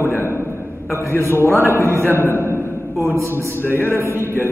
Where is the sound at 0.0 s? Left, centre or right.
Left.